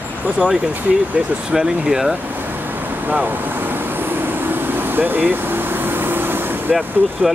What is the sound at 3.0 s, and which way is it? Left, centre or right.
Vehicle, right.